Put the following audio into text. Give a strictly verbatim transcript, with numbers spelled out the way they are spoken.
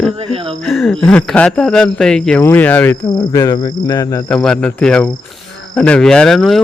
ખાતા હતા ને તો કે હું આવી તમારે ભેરો. મેં કીધું, ના ના, તમારે નથી આવવું. અને વ્યારાનું એવું.